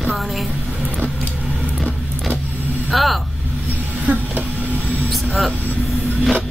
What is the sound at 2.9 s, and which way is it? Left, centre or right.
Speech, centre.